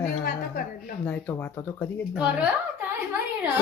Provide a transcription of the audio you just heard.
વાતો કરે એટલે. ના, એ તો વાતો તો કરીએ જ ને. કરો તારે મારી.